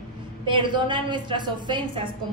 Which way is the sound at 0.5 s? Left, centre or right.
Centre.